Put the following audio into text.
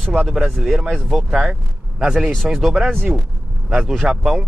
Consulado brasileiro, mas votar nas eleições do Brasil. Nas do Japão.